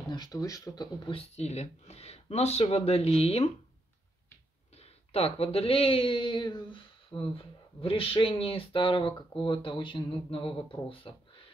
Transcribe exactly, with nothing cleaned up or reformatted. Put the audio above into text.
Что вы что-то упустили. Наши водолеи. Так, водолеи в решении старого какого-то очень нудного вопроса.